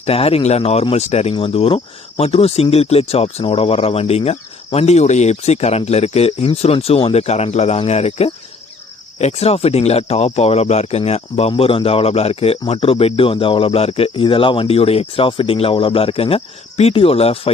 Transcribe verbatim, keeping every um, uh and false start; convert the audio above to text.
ஸ்டேரிங்கில் normal steering வந்து வரும் மற்றும் சிங்கிள் கிளச் ஆப்ஷனோட வர்ற வண்டிங்க. வண்டியுடைய எஃப்சி கரண்ட்டில் இருக்குது. இன்சூரன்ஸும் வந்து கரண்ட்டில் தாங்க இருக்குது. எக்ஸ்ட்ரா ஃபிட்டிங்கில் டாப் அவைலபிளாக இருக்குங்க. பம்பர் வந்து அவைலபிளாக இருக்குது மற்றும் பெட்டு வந்து அவைலபிளாக இருக்குது. இதெல்லாம் வண்டியோட எக்ஸ்ட்ரா ஃபிட்டிங்கில் அவைலபிளாக இருக்குங்க. பிடிஓவில்.